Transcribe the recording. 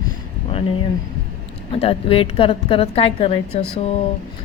आणि आता वेट करत करत काय करायचं? सो.